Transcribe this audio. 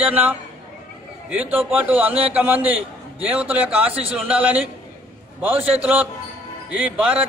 వీరితో పాటు అనేక మంది దేవతల యొక్క ఆశీస్సులు ఉండాలని, భవిష్యత్తులో ఈ భారత.